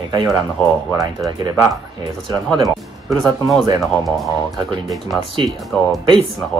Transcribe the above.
概要欄の方をご覧いただければ、そちらの方でもふるさと納税の方も確認できますし、あとベースの方。